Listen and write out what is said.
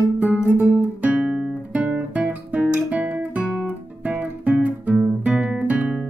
(no speech)